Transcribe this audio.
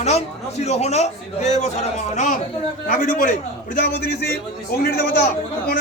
শিরোহণ দেব সরমানম। নাভির উপরে প্রজাপতি ঋষি অগ্নির দেবতা।